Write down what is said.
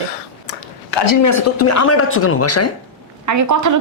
কাজের মেয়ে আছে তো, তুমি আমার ডাকছো কেন বাসায়? আগে কথাটা।